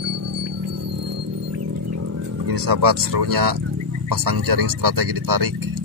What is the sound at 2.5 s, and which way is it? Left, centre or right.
Speech, right.